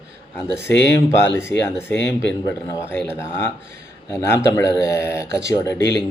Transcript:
அந்த same policy, அந்த same பின்பற்றின வகையில் தான் நாம் தமிழர் கட்சியோட டீலிங்.